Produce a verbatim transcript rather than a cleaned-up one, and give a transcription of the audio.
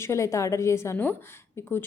మీషోలో అయితే ఆర్డర్ చేశాను. మీకు.